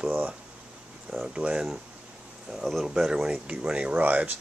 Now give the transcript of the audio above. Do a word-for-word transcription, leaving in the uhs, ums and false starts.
uh, uh, Glenn a little better when he when he arrives.